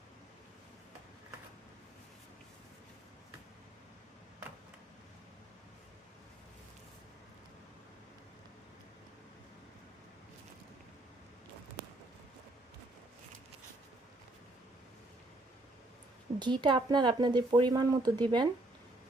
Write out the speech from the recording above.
ঘিটা আপনারা আপনাদের পরিমাণ মতো দিবেন।